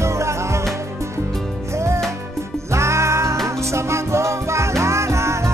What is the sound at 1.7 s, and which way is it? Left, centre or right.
Music, right.